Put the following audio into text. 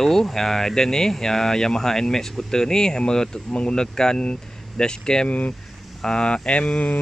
Dan ni Yamaha NMAX scooter ni menggunakan dashcam M.